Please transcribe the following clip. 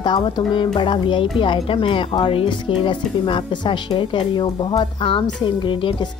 दावतों में बड़ा VIP item है और इसकी रेसिपी मैं आपके साथ शेयर कर रही हूँ। बहुत आम से इंग्रेडिएंट।